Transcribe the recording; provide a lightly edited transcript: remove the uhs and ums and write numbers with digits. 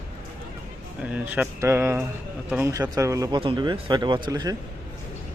7টা তরঙ্গ 7 ছাড়বে হলো প্রথম ট্রিপে 6টা 45-এ।